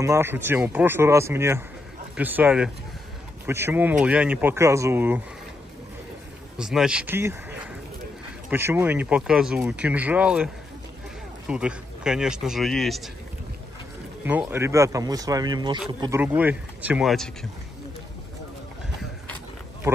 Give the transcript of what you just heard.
Нашу тему. В прошлый раз мне писали, почему, мол, я не показываю значки, почему я не показываю кинжалы. Тут их, конечно же, есть. Но, ребята, мы с вами немножко по другой тематике.